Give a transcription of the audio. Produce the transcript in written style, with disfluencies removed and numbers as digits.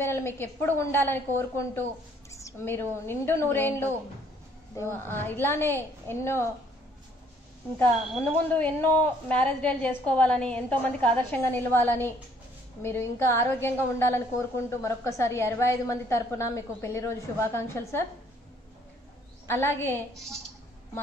మీకు ఎప్పుడు ఉండాలని కోరుకుంటూ మీరు నిండు నూరేండ్లు ఇలానే ఎన్నో ఇంకా ముందు ముందు ఎన్నో మ్యారేజ్ డేలు చేసుకోవాలని, ఎంతో మందికి ఆదర్శంగా నిలవాలని, మీరు ఇంకా ఆరోగ్యంగా ఉండాలని కోరుకుంటూ మరొక్కసారి 65 మంది తరపున మీకు పెళ్లి రోజు శుభాకాంక్షలు సార్. అలాగే.